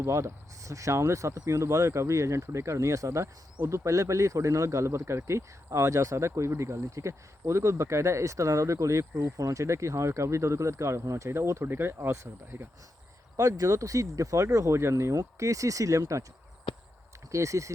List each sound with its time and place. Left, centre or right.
0.0 s speech: right
13.3 s speech: right
17.3 s speech: right